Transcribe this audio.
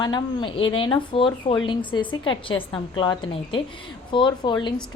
మనం ఏదైనా 4 ఫోల్డింగ్స్ వేసి కట్ చేస్తాం క్లాత్ని అయితే. 4 ఫోల్డింగ్స్.